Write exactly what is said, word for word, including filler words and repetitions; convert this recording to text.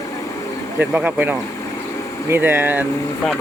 เห็นบ่ครับพี่น้อง มีแต่อันฟ้า